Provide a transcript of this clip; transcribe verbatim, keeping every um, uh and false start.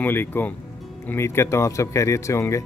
अस्सलामुअलैकुम। उम्मीद करता हूँ आप सब खैरियत से होंगे।